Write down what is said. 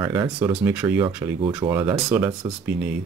Alright guys, so just make sure you actually go through all of that. So that's just been a